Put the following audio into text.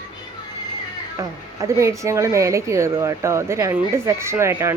അത് മേടിച്ച് ഞങ്ങൾ മേലേക്ക് കയറുക കേട്ടോ. അത് രണ്ട് സെക്ഷനായിട്ടാണ്.